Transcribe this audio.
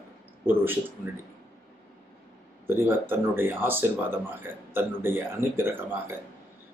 ஒரு வருஷத்துக்கு முன்னாடி பெரியவா தன்னுடைய ஆசீர்வாதமாக, தன்னுடைய அனுகிரகமாக.